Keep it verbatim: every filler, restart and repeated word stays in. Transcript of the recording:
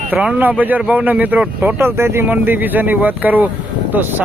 ત્રણના બજાર ભાવને મિત્રો ટોટલ તેજી મંદી વિશેની વાત કરું તો.